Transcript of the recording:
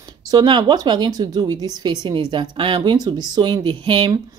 So now what we are going to do with this facing is that I am going to be sewing the hem.